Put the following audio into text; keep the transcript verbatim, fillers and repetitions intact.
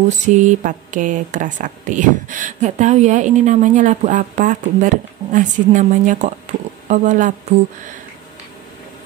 Si pakai Kera Sakti. Nggak tahu ya ini namanya labu apa, Bu Mbar ngasih namanya kok bu apa labu.